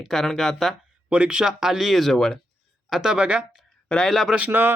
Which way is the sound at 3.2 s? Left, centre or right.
Right.